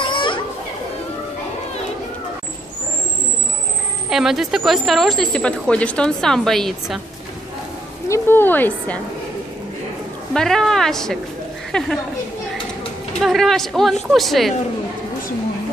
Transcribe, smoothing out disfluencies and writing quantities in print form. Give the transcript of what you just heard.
Эмма, ты с такой осторожностью подходишь, что он сам боится. Не бойся. Барашек. Бараш, он кушает.